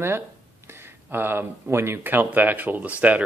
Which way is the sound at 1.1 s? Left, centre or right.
Right.